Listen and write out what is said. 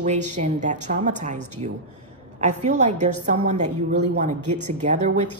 Situation that traumatized you. I feel like there's someone that you really want to get together with.